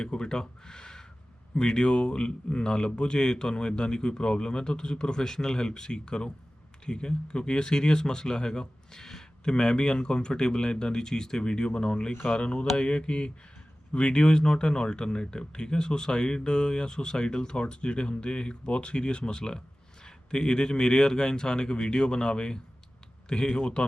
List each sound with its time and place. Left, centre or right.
0.0 s speech: centre